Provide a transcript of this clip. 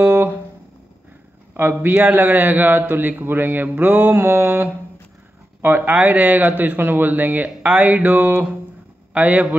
और BR लग रहेगा तो लिख बोलेंगे ब्रोमो, और आई रहेगा तो इसको हम बोल देंगे आइडो, IF।